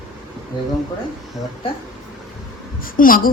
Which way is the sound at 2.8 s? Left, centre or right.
Left.